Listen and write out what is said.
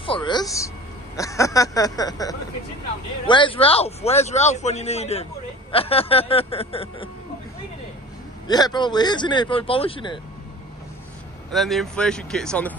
For us. Where's Ralph? Where's Ralph when you need him? Yeah, probably is, isn't he? Probably polishing it. And then the inflation kit's on the